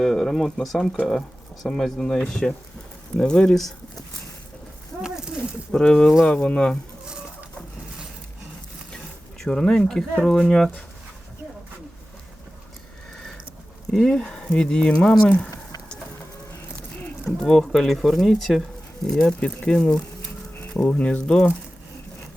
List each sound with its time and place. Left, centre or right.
0.0 s speech: centre
5.0 s a sound: centre
5.7 s speech: centre
9.5 s speech: centre
13.9 s speech: centre
17.2 s speech: centre